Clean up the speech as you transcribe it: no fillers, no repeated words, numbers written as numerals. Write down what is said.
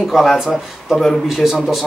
कला छ। तपाईँहरू विश्लेषण त।